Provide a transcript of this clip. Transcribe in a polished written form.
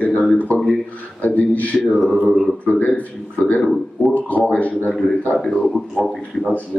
Un des premiers à dénicher Claudel, Philippe Claudel, autre grand régional de l'étape et autre grand écrivain.